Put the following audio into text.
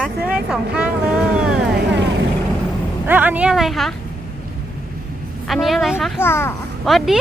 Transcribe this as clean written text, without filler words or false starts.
ซื้อให้สองข้างเลย แล้วอันนี้อะไรคะ อันนี้อะไรคะ What?